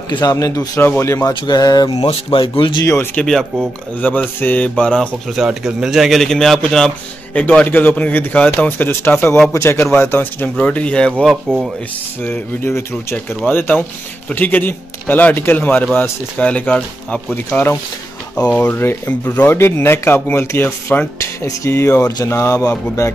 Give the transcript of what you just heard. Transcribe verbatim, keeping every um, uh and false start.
आपके सामने दूसरा वॉल्यूम आ चुका है मस्ट बाय गुलजी, और इसके भी आपको ज़बरदस्त से बारह खूबसूरत से आर्टिकल्स मिल जाएंगे। लेकिन मैं आपको जनाब एक दो आर्टिकल्स ओपन करके दिखा देता हूँ, इसका जो स्टफ़ है वो आपको चेक करवा देता हूँ, इसकी जो एम्ब्रॉयडरी है वो आपको इस वीडियो के थ्रू चेक करवा देता हूँ। तो ठीक है जी, पहला आर्टिकल हमारे पास इसका एल कार्ड आपको दिखा रहा हूँ, और एम्ब्रॉयडर्ड नेक आपको मिलती है फ्रंट इसकी, और जनाब आपको बैक।